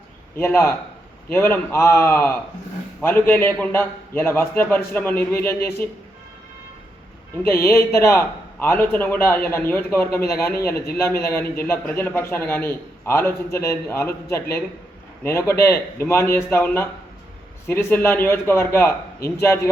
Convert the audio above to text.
ఇలా కేవలం ఆ పలుకే లేకుండా ఇలా వస్త్ర పరిశ్రమ నిర్వీర్యం చేసి ఇంకా ఏ ఇతర ఆలోచన కూడా ఇలా నియోజకవర్గం మీద కానీ, ఇలా జిల్లా మీద కానీ, జిల్లా ప్రజల పక్షాన కానీ ఆలోచించట్లేదు. నేను ఒకటే డిమాండ్ చేస్తూ ఉన్నా, సిరిసిల్ల నియోజకవర్గ ఇన్ఛార్జిగా.